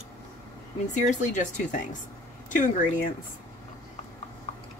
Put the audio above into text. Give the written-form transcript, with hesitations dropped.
I mean, seriously, just two things. Two ingredients.